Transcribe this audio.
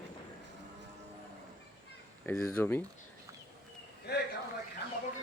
এই যে জমি।